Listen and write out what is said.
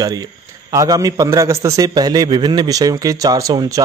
जा रही है। आगामी 15 अगस्त से पहले विभिन्न विषयों के 449।